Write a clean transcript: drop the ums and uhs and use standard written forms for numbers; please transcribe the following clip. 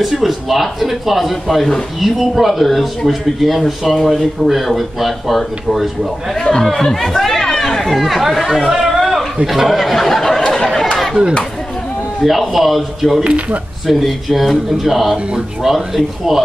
Missy was locked in a closet by her evil brothers, which began her songwriting career with Black Bart Notorious Will. The Outlaws, Jody, Cindy, Jim, and John, were drugged and clubbed.